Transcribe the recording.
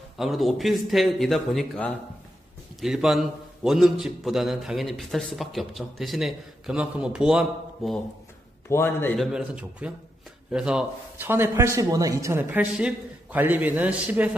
아무래도 오피스텔이다 보니까 일반 원룸집보다는 당연히 비쌀 수밖에 없죠. 대신에 그만큼 뭐 보안이나 이런 면에서는 좋고요. 그래서 1000에 85나 2000에 80, 관리비는 10에서